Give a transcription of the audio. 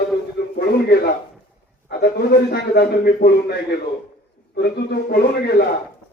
तो तिथून पळून गेला. आता तो जरी सांगत असेल मी पळून नाही गेलो, परंतु तो पळून गेला.